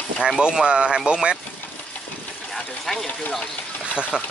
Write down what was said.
24 mét. Dạ, từ sáng giờ chưa rồi.